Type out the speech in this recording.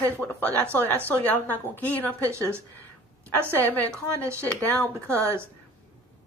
What the fuck I told you? I told you I was not gonna give you no pictures. I said, man, calm this shit down because